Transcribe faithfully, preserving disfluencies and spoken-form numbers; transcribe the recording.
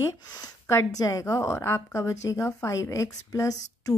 Cut जाएगा और आपका बचेगा five x plus two.